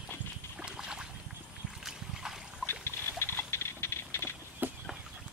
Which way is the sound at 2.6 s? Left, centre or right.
Left.